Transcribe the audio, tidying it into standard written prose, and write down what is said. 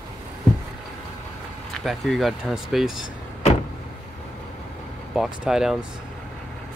Back here you got a ton of space. Box tie downs.